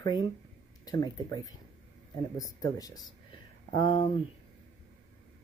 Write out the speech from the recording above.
Cream to make the gravy, and it was delicious.